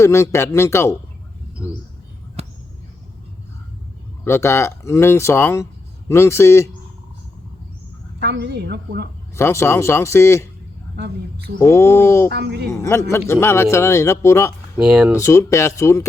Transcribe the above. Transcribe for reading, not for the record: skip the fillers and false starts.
18 19 แล้วก็ 12 14 ต่ำอยู่นี่เนาะปูเนาะ 22 24 รอบนี้ศูนย์ โอ้ ต่ำอยู่นี่ มันมาลักษณะนี้นะปูเนาะ แม่น 08 09